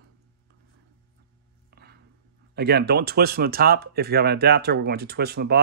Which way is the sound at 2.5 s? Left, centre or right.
Right.